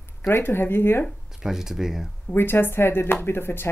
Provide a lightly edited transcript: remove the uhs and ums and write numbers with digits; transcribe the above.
Great to have you here. It's a pleasure to be here. We just had a little bit of a chat.